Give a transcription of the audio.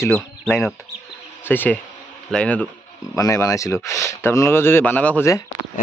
লাইনত চাইছে, লাইনত মানে বনাইছিলোঁ। তো আপোনালোকে যদি বনাব খোজে।